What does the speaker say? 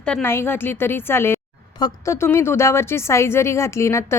तर नाही घातली तरी चालेल. फक्त तुम्ही दुधावरची साई जरी घातली ना.